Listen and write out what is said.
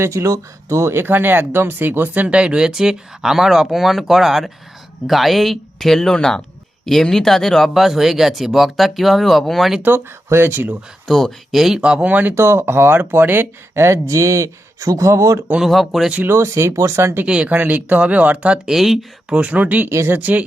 হয়েছিল। তো এখানে একদম সেই কোশ্চেনটাই রয়েছে, আমার অপমান করার গায়েই ঠেলল না, এমনি তাদের অভ্যাস হয়ে গেছে, বক্তা কীভাবে অপমানিত হয়েছিল। তো এই অপমানিত হওয়ার পরে যে সুখবর অনুভব করেছিল সেই পোর্শনটিকে এখানে লিখতে হবে। অর্থাৎ এই প্রশ্নটি এসেছে।